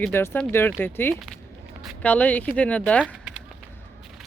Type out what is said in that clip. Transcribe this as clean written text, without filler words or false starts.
Gidersem 4 eti. Kalıyor 2 tane daha.